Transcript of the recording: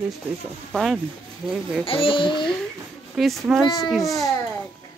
This place are fine. Very, very fine. Christmas is.